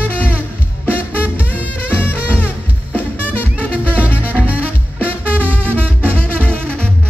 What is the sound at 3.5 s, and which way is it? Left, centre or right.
Music, right.